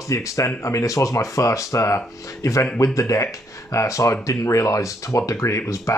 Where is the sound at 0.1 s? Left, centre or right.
Left.